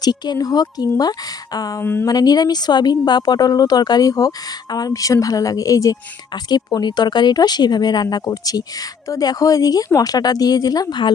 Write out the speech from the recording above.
Chicken হোক কিংবা মানে নিরামিষ সয়াবিন বা পটল তরকারি হোক, আমার ভীষণ ভালো লাগে। এই যে আজকে পনির তরকারিটাও সেইভাবে রান্না করছি। তো দেখো এদিকে মশলাটা দিয়ে দিলাম ভালো।